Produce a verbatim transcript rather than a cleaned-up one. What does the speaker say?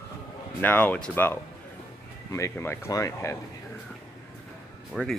Now it's about making my client happy. Where are these